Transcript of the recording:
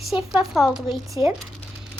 Şeffaf olduğu için.